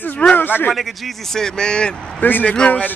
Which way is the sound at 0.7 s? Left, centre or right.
Centre.